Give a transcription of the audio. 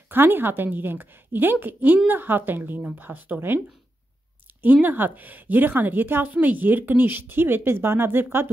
Քանի հատ են իրենք։ Իրենք 9 հատ են լինում փաստորեն։ 9 հատ։ Երեխաներ, եթե ասում է երկնիշ թիվ, այդպես բանաձև կա,